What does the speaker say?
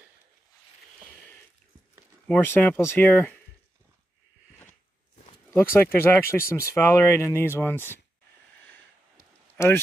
More samples here. Looks like there's actually some sphalerite in these ones. Other